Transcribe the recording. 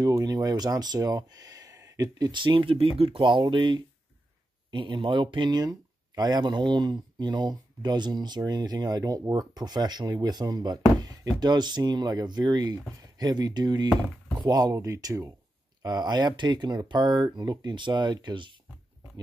Anyway, it was on sale. It seems to be good quality, in my opinion. I haven't owned, you know, dozens or anything. I don't work professionally with them, but it does seem like a very heavy-duty quality tool. I have taken it apart and looked inside because, you